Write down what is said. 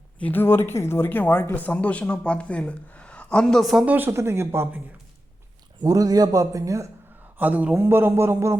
இது வரைக்கும் வாழ்க்கையில் சந்தோஷம்னா பார்த்ததே இல்லை. அந்த சந்தோஷத்தை நீங்கள் பார்ப்பீங்க, உறுதியாக பார்ப்பீங்க. அது ரொம்ப ரொம்ப ரொம்ப.